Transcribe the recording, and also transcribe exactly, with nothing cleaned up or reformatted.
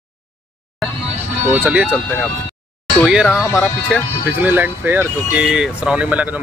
तो चलिए चलते हैं अब। तो ये रहा हमारा पीछे डिज्नीलैंड फेयर, जो कि श्रावणी मेला का जो।